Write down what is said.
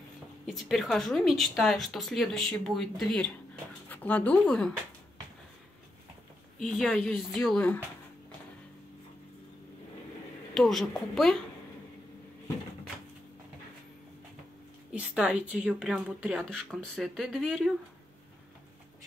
И теперь хожу и мечтаю, что следующей будет дверь в кладовую. И я ее сделаю тоже купе. И ставить ее прям вот рядышком с этой дверью.